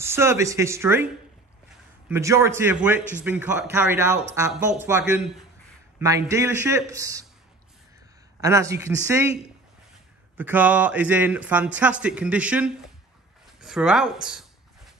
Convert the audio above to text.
Service history, majority of which has been carried out at Volkswagen main dealerships. And as you can see, the car is in fantastic condition throughout.